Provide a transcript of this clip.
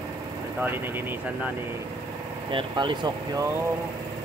Ito, linilinisan na ni Sir Palisok yung